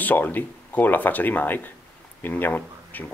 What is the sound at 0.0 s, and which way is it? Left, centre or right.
Speech, left.